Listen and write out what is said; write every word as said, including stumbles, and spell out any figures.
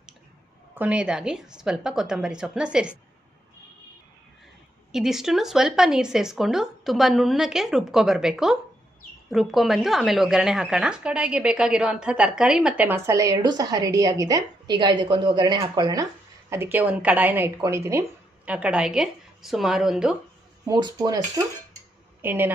ಕೊನೆಯದಾಗಿ ಸ್ವಲ್ಪ ಕೊತ್ತಂಬರಿ ಸೊಪ್ಪನ್ನ ಸೇರಿಸಿ ಇದಿಷ್ಟನ್ನು ಸ್ವಲ್ಪ ನೀರು ಸೇರಿಸ್ಕೊಂಡು ತುಂಬ ನುಣ್ಣಕ್ಕೆ ರುಬ್ಕೊಬರ್ಬೇಕು. ರುಬ್ಕೊಂಬಂದು ಆಮೇಲೆ ಒಗ್ಗರಣೆ ಹಾಕೋಣ. ಕಡಾಯಿಗೆ ಬೇಕಾಗಿರುವಂಥ ತರಕಾರಿ ಮತ್ತು ಮಸಾಲೆ ಎರಡೂ ಸಹ ರೆಡಿಯಾಗಿದೆ. ಈಗ ಇದಕ್ಕೊಂದು ಒಗ್ಗರಣೆ ಹಾಕ್ಕೊಳ್ಳೋಣ. ಅದಕ್ಕೆ ಒಂದು ಕಡಾಯಿನ ಇಟ್ಕೊಂಡಿದ್ದೀನಿ. ಆ ಕಡಾಯಿಗೆ ಸುಮಾರು ಒಂದು ಮೂರು ಸ್ಪೂನಷ್ಟು ಎಣ್ಣೆನ.